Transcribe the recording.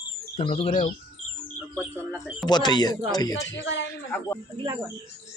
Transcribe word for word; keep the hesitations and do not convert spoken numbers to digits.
તને તો કરે આવું. પોત થઈ ગયા, થઈ ગયા, થઈ ગયા.